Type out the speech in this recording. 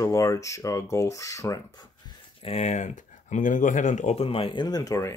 Large Gulf shrimp. And I'm gonna go ahead and open my inventory.